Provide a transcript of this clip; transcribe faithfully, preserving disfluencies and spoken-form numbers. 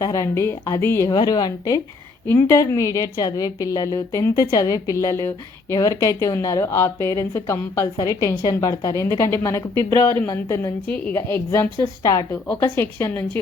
పడతారండి. అది ఎవరు అంటే ఇంటర్మీడియట్ చదివే పిల్లలు, టెన్త్ చదివే పిల్లలు ఎవరికైతే ఉన్నారో ఆ parents compulsory tension పడతారు. ఎందుకంటే మనకు ఫిబ్రవరి మంత్ నుంచి ఇక ఎగ్జామ్స్ స్టార్ట్. ఒక సెక్షన్ నుంచి.